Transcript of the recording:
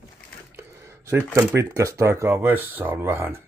Sitten pitkästä aikaa vessa on vähän.